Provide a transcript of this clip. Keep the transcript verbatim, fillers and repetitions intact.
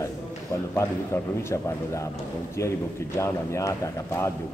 Quando parlo di tutta la provincia parlo da Montieri, Boccheggiano, Amiata, Capalbio.